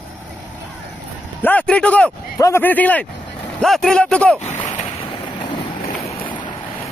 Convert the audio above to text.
Last 3 to go from the finishing line. Last 3 left to go.